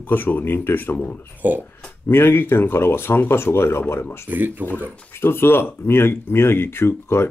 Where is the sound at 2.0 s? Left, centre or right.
Left.